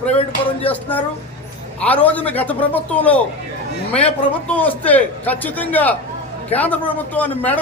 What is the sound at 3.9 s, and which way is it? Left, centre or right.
Speech, left.